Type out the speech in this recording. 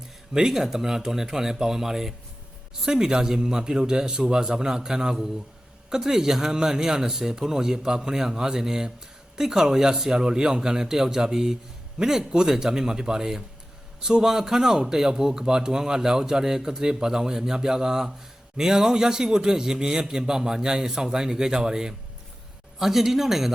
အမေရိကန်သမ္မတဒေါ်နယ်ထရမ့်လည်းပါဝင်ပါတယ်။စိန့်ပီတာရင်ပြင်မှာပြုလုပ်တဲ့အဆိုပါဈာပနအခမ်းအနားကိုကက်သလစ်ရဟန်းအမတ်220ဘုန်းတော်ကြီးအပါး750နဲ့သိက္ခာတော်ရဆရာတော်4000ခန့်လည်းတက်ရောက်ကြပြီးမိနစ်90ကြာမြင့်မှာဖြစ်ပါတယ်။အဆိုပါအခမ်းအနားကိုတက်ရောက်ဖို့ကမ္ဘာတဝန်းကလာရောက်ကြတဲ့ကက်သလစ်ဘာသာဝင်အများပြားကနေရာကောင်းရရှိဖို့အတွက်ရင်ပြင်ရဲ့ပြင်ပမှာညရင်စောင့်ဆိုင်းနေခဲ့ကြပါတယ်။အာဂျင်တီးနားနိုင်ငံ